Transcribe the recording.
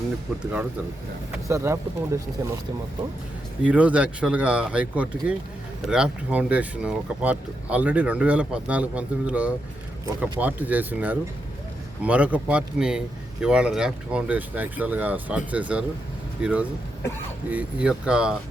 అన్ని పూర్తి కావడం జరుగుతుంది. Sir, raft foundations ఏమైనా వస్తాయి మొత్తం? ఈరోజు యాక్చువల్గా హైకోర్టుకి రాఫ్ట్ ఫౌండేషన్ ఒక పార్ట్ ఆల్రెడీ 2014-19లో ఒక పార్ట్ చేస్తున్నారు. మరొక పార్ట్ని ఇవాళ రాఫ్ట్ ఫౌండేషన్ యాక్చువల్గా స్టార్ట్ చేశారు ఈరోజు. ఈ యొక్క